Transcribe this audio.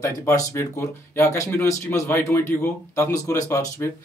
تَتہِ پارٹِسِپیٹ کوٚر، یا کشمیٖر یونیورسٹی منٛز Y20 گوٚو، تَتھ منٛز کوٚر اَسہِ پارٹِسِپیٹ۔